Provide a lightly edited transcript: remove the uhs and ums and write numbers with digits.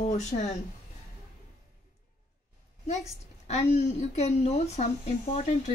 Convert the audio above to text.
Ocean. Next, and you can know some important.